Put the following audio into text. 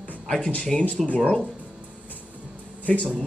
I can change the world? It takes a